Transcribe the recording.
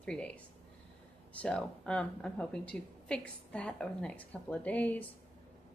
3 days. So I'm hoping to fix that over the next couple of days.